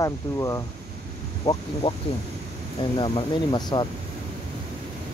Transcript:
Time to walking and many massage.